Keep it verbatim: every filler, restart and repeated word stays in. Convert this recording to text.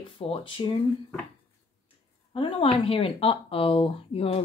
Fortune. I don't know why I'm hearing, uh-oh, you're